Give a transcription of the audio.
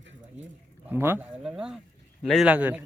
मग? लागला ना. लयच लागेल.